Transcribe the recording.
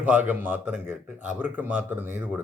ഭാഗം മാത്രം കേട്ട് അവർക്ക് മാത്രം നീതി കൊടു.